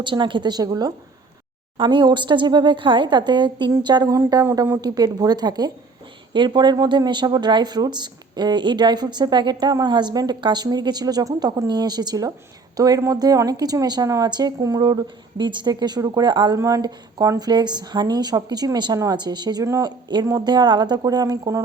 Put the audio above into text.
করছে না খেতে সেগুলো। আমি ওটসটা যেভাবে খাই তাতে 3-4 ঘন্টা মোটামুটি পেট ভরে থাকে। এরপরের মধ্যে মেশাবো ড্রাই ফ্রুটস। এই ড্রাই ফ্রুটসের প্যাকেটটা আমার হাজব্যান্ড কাশ্মীর গেছিলো যখন, তখন নিয়ে এসেছিলো। তো এর মধ্যে অনেক কিছু মেশানো আছে, কুমড়োর বীজ থেকে শুরু করে আলমন্ড, কর্নফ্লেক্স, হানি সব কিছুই মেশানো আছে। সেজন্য এর মধ্যে আর আলাদা করে আমি কোনো